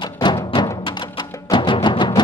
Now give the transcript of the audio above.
(no speech)